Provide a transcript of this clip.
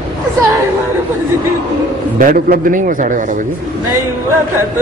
12:30 बजे। बेड उपलब्ध नहीं हुआ 12:30 बजे? नहीं हुआ था। तो।